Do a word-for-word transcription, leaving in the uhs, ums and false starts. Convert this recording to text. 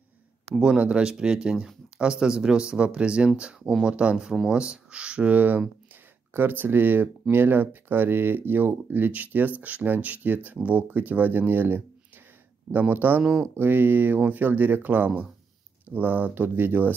Bună, dragi prieteni! Astăzi vreau să vă prezint un motan frumos și cărțile mele pe care eu le citesc și le-am citit vreo câteva din ele. Dar motanul e un fel de reclamă la tot video ăsta.